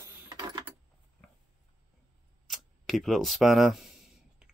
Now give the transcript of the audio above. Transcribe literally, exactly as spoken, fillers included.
Keep a little spanner.